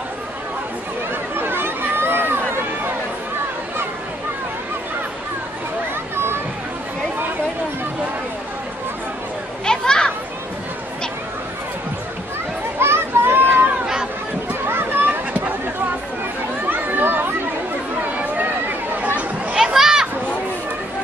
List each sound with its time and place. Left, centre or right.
1.4 s chatter: right
6.1 s a sound: right
9.7 s children playing: centre
12.7 s children playing: right
14.5 s a sound: right
16.6 s chatter: right
18.1 s chatter: right
19.5 s children playing: centre